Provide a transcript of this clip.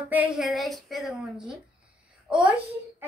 PG10 Pedro Gondim. Hoje